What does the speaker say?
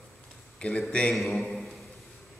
que le tengo.